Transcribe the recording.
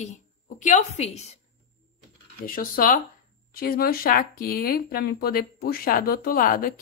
O que eu fiz? Deixa eu só desmanchar aqui pra mim poder puxar do outro lado aqui.